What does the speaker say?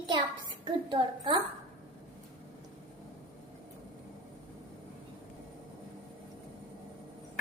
Capsicum ഇട്ട് കൊടുക്കാം.